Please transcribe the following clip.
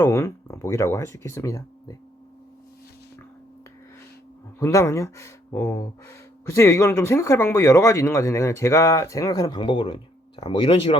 보기라고 할 수 있겠습니다. 네. 본다면요. 뭐 글쎄요, 이거는 좀 생각할 방법이 여러 가지 있는 것 같은데 그냥 제가 생각하는 방법으로는요. 자, 뭐 이런 식으로.